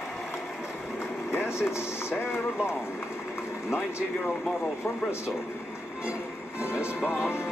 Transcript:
Yes, it's Sarah Long, 19-year-old model from Bristol. Miss Bath.